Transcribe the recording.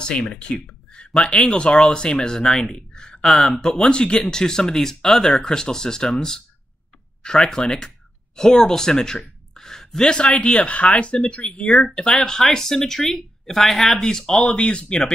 Same in a cube. My angles are all the same as a 90. But once you get into some of these other crystal systems, triclinic, horrible symmetry. This idea of high symmetry here, if I have high symmetry, if I have these, all of these, you know,